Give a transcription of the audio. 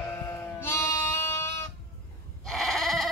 (no speech)